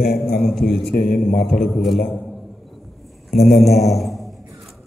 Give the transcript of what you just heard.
ನಾನಂತೂ ಹೆಚ್ಚಿಗೆ ಏನು ಮಾತಾಡೋಕ್ಕೋಗಲ್ಲ. ನನ್ನನ್ನು.